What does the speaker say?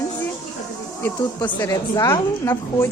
І тут посеред залу на вході.